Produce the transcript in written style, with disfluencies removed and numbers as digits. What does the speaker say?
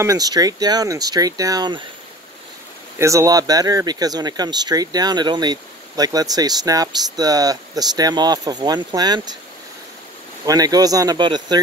Coming straight down, and straight down is a lot better because when it comes straight down, it only, like, let's say snaps the stem off of one plant. When it goes on about a